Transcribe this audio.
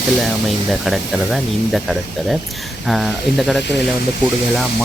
அமைந்த கடற்கரை தான் இந்த கடற்கரை. இந்த கடற்கரையில் வந்து கூடுதலாக.